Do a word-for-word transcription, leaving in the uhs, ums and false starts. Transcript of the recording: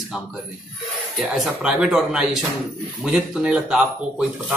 काम कर रही है। या ऐसा प्राइवेट ऑर्गेनाइजेशन मुझे तो नहीं लगता आपको कोई पता।